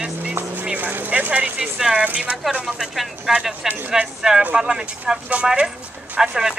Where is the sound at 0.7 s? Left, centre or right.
Right.